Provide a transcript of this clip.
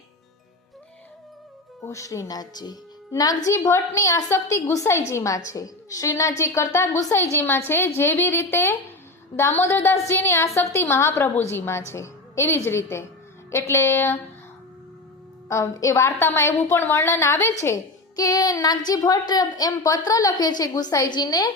ઓ શ્રીનાથજી. નાગજી ભટ્ટની આસક્તિ ગુસાઈજીમાં છે, શ્રીનાથજી કરતા ગુસાઈજીમાં છે. જેવી રીતે દામોદરદાસજીની આસક્તિ મહાપ્રભુજીમાં છે, એવી જ રીતે. એટલે એ વાર્તામાં એવું પણ વર્ણન આવે છે કે નાગજી ભટ્ટ એમ પત્ર લખે છે ગુસાઈજીને.